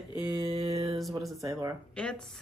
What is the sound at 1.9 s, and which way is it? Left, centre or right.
Speech, centre.